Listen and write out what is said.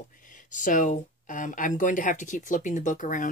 So I'm going to have to keep flipping the book around.